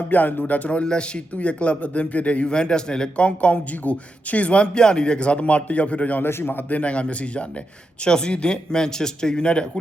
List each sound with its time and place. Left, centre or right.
0.1 s speech: left
6.2 s speech: left; by 9.6 s centre